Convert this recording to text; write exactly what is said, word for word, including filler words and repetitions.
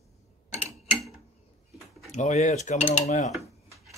Oh yeah, it's coming on out.